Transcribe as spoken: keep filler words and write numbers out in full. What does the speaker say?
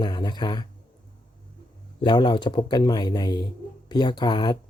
นานะคะ แล้วเราจะพบกันใหม่ใน Pick a Card.